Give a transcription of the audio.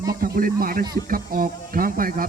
บล็อกทางผู้เล่นหมายเลข10ครับออกข้างไปครับ